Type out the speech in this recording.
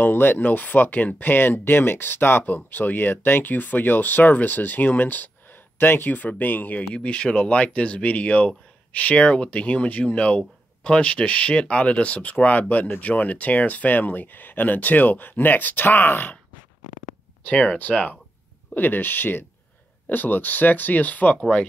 Don't let no fucking pandemic stop them. So yeah, thank you for your services, humans. Thank you for being here. You be sure to like this video, share it with the humans you know, punch the shit out of the subscribe button to join the Terrence family. And until next time, Terrence out. Look at this shit. This looks sexy as fuck right here.